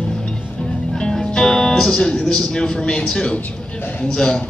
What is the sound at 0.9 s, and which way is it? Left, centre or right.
Music, centre.